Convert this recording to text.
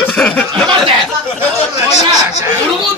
待って。おいな、喜ん。